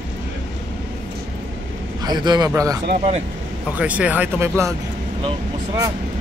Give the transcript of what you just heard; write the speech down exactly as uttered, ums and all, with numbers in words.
How you doing, my brother? Sarap pare. Okay, say hi to my vlog. Hello, Musra.